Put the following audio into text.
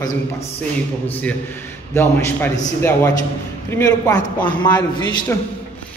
Fazer um passeio, para você dar uma esparecida, é ótimo. Primeiro quarto com armário vista.